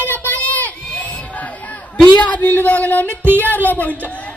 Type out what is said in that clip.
BR నీళ్లు తాగలేని తిఆర్ లో పోయించా.